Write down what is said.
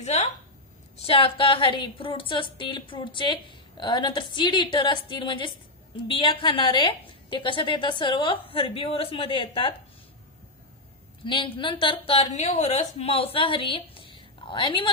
शाकाहारी. फ्रुट्स असतील, फ्रूटचे नंतर सीड इटर असतील, म्हणजे बिया खाणारे, ते कशात येतात? सर्व हर्बिव्होरस मध्ये येतात. नंतर कार्निव्होरस, मांसाहारी. ॲनिमल.